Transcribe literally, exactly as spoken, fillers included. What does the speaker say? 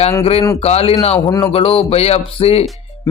Gangrene, ಕಾಲಿನ ಹುಣ್ಣುಗಳು, biopsy.